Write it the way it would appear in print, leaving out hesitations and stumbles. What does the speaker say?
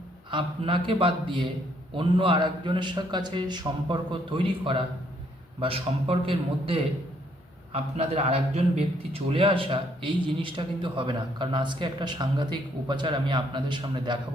আপনাকে বাদ দিয়ে অন্য আরেকজনের কাছে সম্পর্ক তৈরি করা বা সম্পর্কের মধ্যে আপনাদের আরেকজন ব্যক্তি চলে আসা, এই জিনিসটা কিন্তু হবে না। কারণ আজকে একটা সাংঘাতিক উপাচার আমি আপনাদের সামনে দেখাবো।